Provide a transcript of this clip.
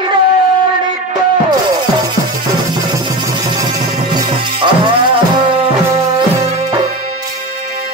নৃত্য।